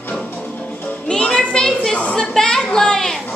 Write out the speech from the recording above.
Me in her face, this is a bad lion.